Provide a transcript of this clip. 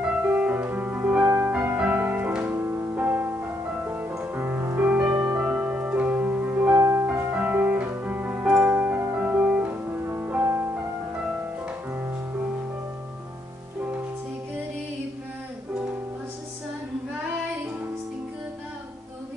Take a deep breath, watch the sunrise, think about what we.